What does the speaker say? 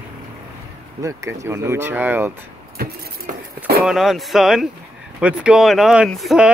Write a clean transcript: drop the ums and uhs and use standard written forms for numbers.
Look at your new child. What's going on, son? What's going on, son?